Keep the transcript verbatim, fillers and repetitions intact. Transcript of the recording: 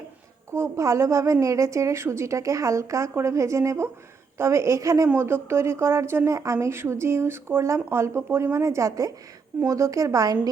খুব ভালোভাবে নেড়ে চেড়ে সুজিটাকে হালকা করে ভেজে নেব। তবে এখানে মোদক তৈরি করার জন্য আমি সুজি ইউজ করলাম অল্প পরিমাণে, যাতে মোদকের বাইন্ডিং।